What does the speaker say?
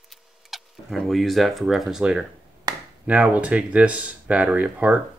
All right, we'll use that for reference later. Now we'll take this battery apart.